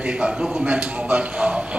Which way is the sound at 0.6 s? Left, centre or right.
Right.